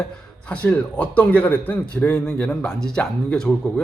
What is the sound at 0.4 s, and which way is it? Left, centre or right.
Speech, centre.